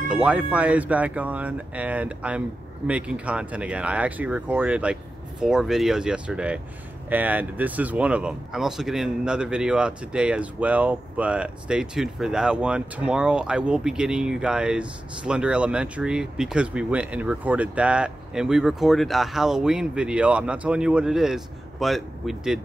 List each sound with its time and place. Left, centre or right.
0.1 s speech: centre